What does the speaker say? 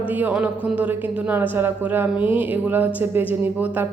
দিয়ে অনেকক্ষণ ধরে কিন্তু নাড়াচাড়া করে আমি এগুলো হচ্ছে বেজে নিব। তারপর।